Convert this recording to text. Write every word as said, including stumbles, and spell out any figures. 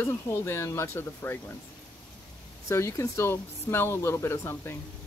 Doesn't hold in much of the fragrance. So you can still smell a little bit of something.